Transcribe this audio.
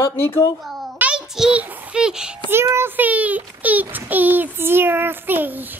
Up, Nico? 8 8 3 0 3 8 8 0 3.